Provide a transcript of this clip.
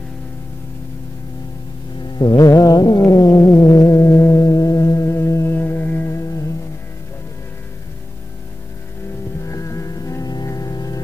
(no speech)